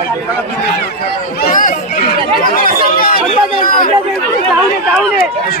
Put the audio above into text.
जाऊ.